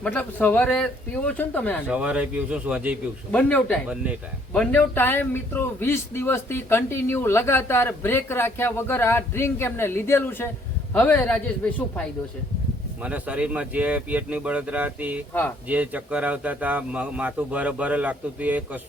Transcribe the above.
મતલબ સવારે પીવો છો ને તમે આને? સવારે પીવું છું, સાંજે પીવું છું. બંને ટાઈમ? બંને ટાઈમ. બંને ટાઈમ મિત્રો, 20 દિવસથી કન્ટિન્યુ લગાતાર બ્રેક રાખ્યા વગર આ ડ્રિંક એમને લીધેલું છે. હવે રાજેશભાઈ, શું ફાયદો છે? મને શરીરમાં જે પેટની બળતરા હતી, જે ચક્કર આવતા હતા, માથું ભારે ભારે લાગતું હતું, એ કશું.